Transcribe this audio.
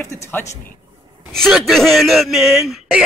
Have to touch me? Shut the hell up, man!